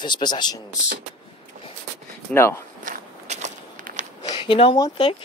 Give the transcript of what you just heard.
His possessions. No. You know one thing?